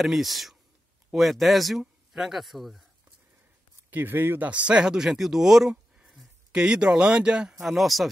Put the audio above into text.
Hermício, o Edésio Franca Souza, que veio da Serra do Gentil do Ouro, que Hidrolândia, a nossa